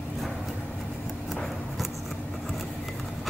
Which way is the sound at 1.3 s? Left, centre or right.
Centre.